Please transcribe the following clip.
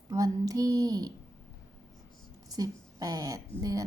วันที่ 18 เดือน